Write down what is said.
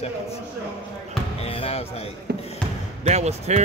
Seconds. And I was like, that was terrible.